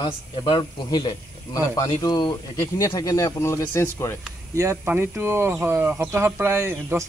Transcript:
মাছ এবাৰ পুহিলে মানে পানীটো একেখিনিয়ে থাকে নে আপোনালোকে চেঞ্জ কৰে? ইয়াত পানীটো সপ্তাহত প্ৰায় 10।